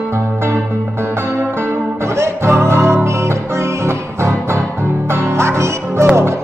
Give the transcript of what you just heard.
Well, they call me the breeze. I keep rolling.